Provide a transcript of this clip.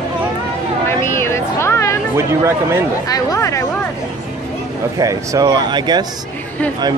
I mean, it's fun. Would you recommend it? I would. Okay, so I guess I'm